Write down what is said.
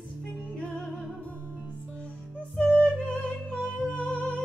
Fingers, singing my life.